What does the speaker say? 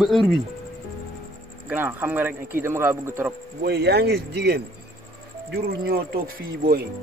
Ba heure bi. Grand, xam nga rek kii dama kaa bëgg trop. Booy, yaa ngi jigéen jurul ñoo toog fii, booy.